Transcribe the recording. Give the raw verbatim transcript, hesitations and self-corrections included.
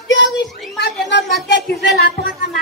Dieu riche, il m'a de notre mosquée qui veut l'apprendre à ma.